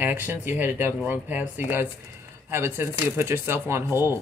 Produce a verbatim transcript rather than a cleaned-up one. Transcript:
Actions, you're headed down the wrong path, so you guys have a tendency to put yourself on hold.